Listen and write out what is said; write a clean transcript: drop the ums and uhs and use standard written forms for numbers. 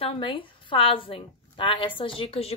também fazem, tá? Essas dicas de